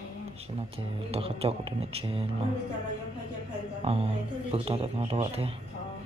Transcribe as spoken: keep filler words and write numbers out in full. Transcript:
Xin là thì tôi khá cho của tôi này trên là à bữa tôi nó đó thế.